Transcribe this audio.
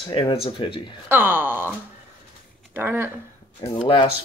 And it's a Pidgey. Aw. Darn it. And the last